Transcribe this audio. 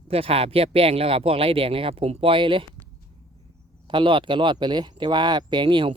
เพื่อฆ่าเพลี้ยแป้งแล้วก็พวกไรแดงนะครับ ผมปล่อยเลย ถ้ารอดก็รอดไปเลย แต่ว่าแปลงนี้ของ